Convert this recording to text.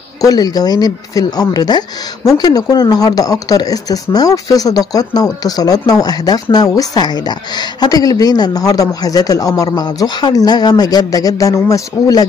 كل الجوانب في الأمر ده. ممكن نكون النهاردة أكتر استثمار في صداقاتنا واتصالاتنا وأهدافنا والسعادة. هتجلب لينا النهاردة محاذاة القمر مع زحل نغمة جادة جدا ومسؤولة.